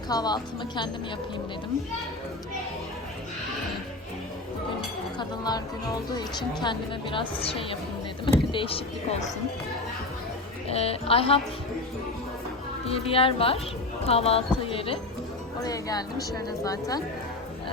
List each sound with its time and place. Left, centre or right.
0.1 s speech: centre
5.1 s speech: centre
10.7 s speech: left
12.8 s speech: left